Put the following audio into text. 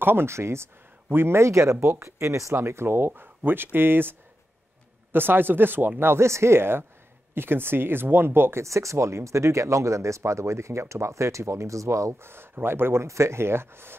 Commentaries, we may get a book in Islamic law which is the size of this one. Now this here, you can see, is one book. It's 6 volumes. They do get longer than this, by the way. They can get up to about 30 volumes as well, right? But it wouldn't fit here.